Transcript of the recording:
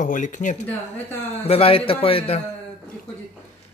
Алкоголик, нет? Да, это Бывает такое, да. Приходит.